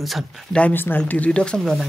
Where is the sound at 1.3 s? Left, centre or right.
Left.